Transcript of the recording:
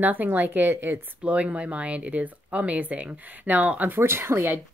Nothing like it. It's blowing my mind. It is amazing. Now, unfortunately, I